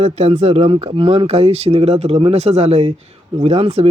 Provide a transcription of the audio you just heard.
त्यांचं मन काही सिंहगडात रमेनासं झालं आहे. विधानसभेत.